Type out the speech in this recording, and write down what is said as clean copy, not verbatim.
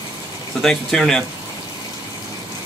So thanks for tuning in.